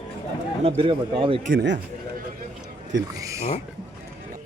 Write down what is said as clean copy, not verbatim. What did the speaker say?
అన్న బిరగా పట్టు ఆవు ఎక్కినే తిను.